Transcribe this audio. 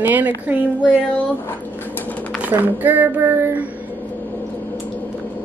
Banana cream wheel from Gerber.